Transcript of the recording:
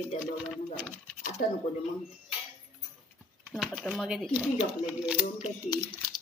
त्या दोघांना जाऊ. आता नको दे मग. नको तर मग. किती चॉकलेट आहे? दोन कशी?